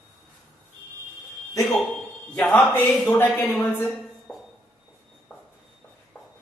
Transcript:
देखो यहां पे दो टाइप के एनिमल्स है।